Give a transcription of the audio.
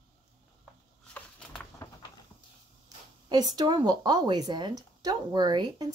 A storm will always end. Don't worry and